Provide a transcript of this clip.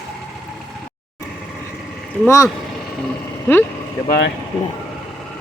Mo. Bye. Bye.